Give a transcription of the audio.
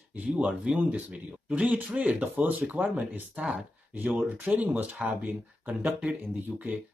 you are viewing this video. To reiterate, the first requirement is that your training must have been conducted in the UK.